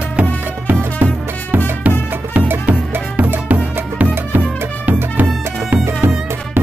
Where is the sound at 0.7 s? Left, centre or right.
Right.